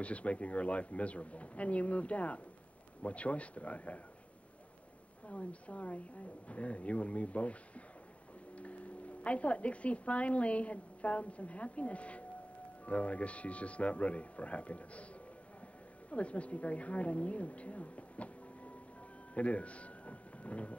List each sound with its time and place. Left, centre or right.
0.0 s speech: left
5.2 s speech: left
16.1 s speech: left
19.3 s a sound: left